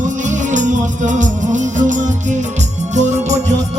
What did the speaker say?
মনের মতন তোমাকে করবো যত।